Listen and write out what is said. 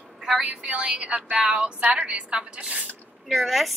How are you feeling about Saturday's competition? Nervous.